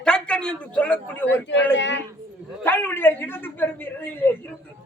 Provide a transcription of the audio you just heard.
தக்கன் என்று சொல்லக்கூடிய ஒரு பிள்ளை தன்னுடைய இடது பெருவிரலிலே இருந்து.